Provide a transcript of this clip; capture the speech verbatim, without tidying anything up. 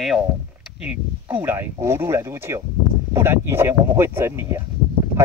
没有，因为久来牛愈来愈少，不然以前我们会整理啊。还。